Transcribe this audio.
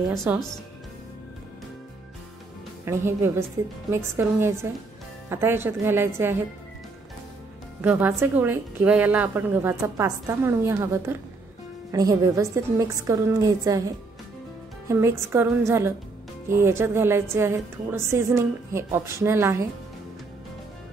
Sauce आणि हे व्यवस्थित mix करून घ्यायचं आहे. आता याच्यात घालायचे आहेत गव्हाचे गोळे किंवा याला आपण गव्हाचा पास्ता म्हणूया हवं तर. आणि हे व्यवस्थित मिक्स करून घ्यायचं आहे. हे मिक्स करून झालं की याच्यात घालायचे आहे थोडं सीझनिंग, हे ऑप्शनल आहे.